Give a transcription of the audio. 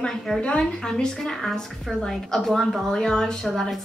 My hair done. I'm just gonna ask for like a blonde balayage so that it's